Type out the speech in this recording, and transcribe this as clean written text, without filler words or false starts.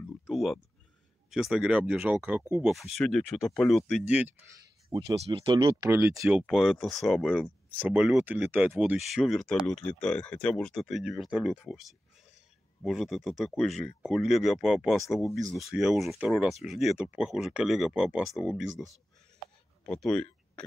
Ну ладно. Честно говоря, мне жалко акубов. И сегодня что-то полетный день. Вот сейчас вертолет пролетел по это самое. Самолеты летают. Вот еще вертолет летает. Хотя, может, это и не вертолет вовсе. Может, это такой же коллега по опасному бизнесу. Я уже второй раз вижу. Не, это, похоже, коллега по опасному бизнесу. По той